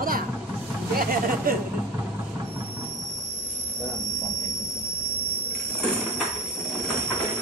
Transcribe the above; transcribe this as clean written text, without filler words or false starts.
的。